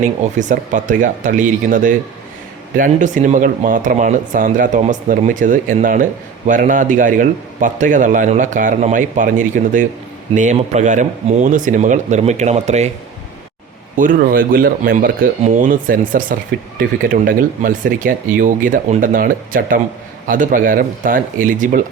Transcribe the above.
Officer പത്രിക തള്ളിയിരിക്കുന്നത്. 2 സിനിമകൾ മാത്രമാണ് സാന്ദ്ര തോമസ് നിർമ്മിച്ചത് എന്നാണ് വരണാധികാരികൾ പത്രിക തള്ളാനുള്ള കാരണമായി പറഞ്ഞിരിക്കുന്നത്. നിയമപ്രകാരം 3 സിനിമകൾ നിർമ്മിക്കണമത്രേ. ഒരു റെഗുലർ മെമ്പർക്ക് 3 സെൻസർ സർട്ടിഫിക്കറ്റ് ഉണ്ടെങ്കിൽ മത്സരിക്കാൻ യോഗ്യത ഉണ്ടെന്നാണ് ചട്ടം. അത് പ്രകാരം താൻ എലിജിബിൾ.